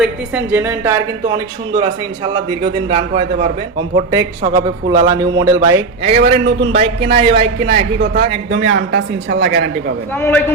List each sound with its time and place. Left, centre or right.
0.0 s a man's voice: centre
6.1 s speech: right
6.6 s speech: centre
7.9 s speech: right
10.2 s a man's voice: centre